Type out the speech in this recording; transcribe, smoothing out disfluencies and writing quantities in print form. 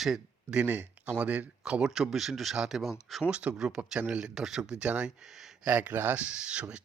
দিনে আমাদের খবর 24x7 এবং সমস্ত গ্রুপ অফ চ্যানেলের দর্শকদের জানাই এক রাশ শুভেচ্ছা।